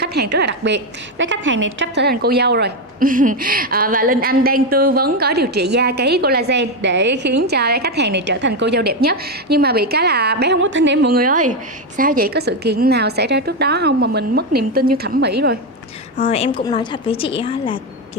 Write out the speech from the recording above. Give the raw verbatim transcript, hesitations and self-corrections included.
Khách hàng rất là đặc biệt. Bé khách hàng này sắp trở thành cô dâu rồi. À, và Linh Anh đang tư vấn có điều trị da cấy collagen để khiến cho bé khách hàng này trở thành cô dâu đẹp nhất. Nhưng mà bị cái là bé không có tin em mọi người ơi. Sao vậy, có sự kiện nào xảy ra trước đó không mà mình mất niềm tin vô thẩm mỹ rồi? Ờ, em cũng nói thật với chị là.